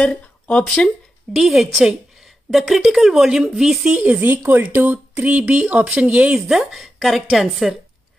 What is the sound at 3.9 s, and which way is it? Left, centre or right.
Speech, right.